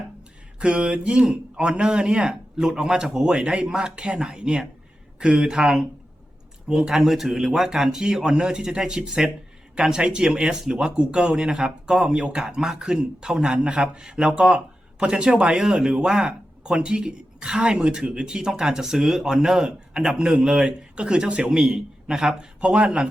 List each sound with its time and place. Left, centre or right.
0.6 s speech: right
21.6 s speech: centre